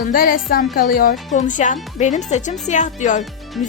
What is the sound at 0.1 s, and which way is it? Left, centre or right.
Speech, left.